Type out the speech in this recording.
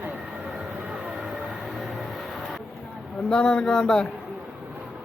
എന്താണ് നിനക്ക് വേണ്ടേ?